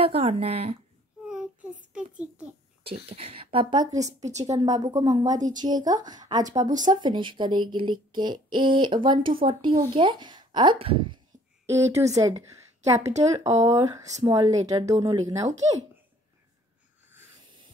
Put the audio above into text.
क्या खाना है? Crispy chicken. ठीक है पापा, क्रिस्पी चिकन बाबू को मंगवा दीजिएगा। आज बाबू सब फिनिश करेगी लिख के। A 1 to 40 हो गया है, अब A to Z capital और स्मॉल लेटर दोनों लिखना है, ओके।